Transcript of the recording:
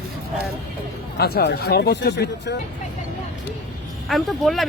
আচ্ছা, সর্বোচ্চ আমি তো বললাম।